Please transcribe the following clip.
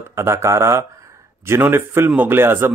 अदाकारा जिन्होंने फिल्म मुगल आजम।